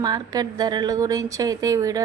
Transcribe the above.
Market ధరల గురించి అయితే ఈ వీడియో.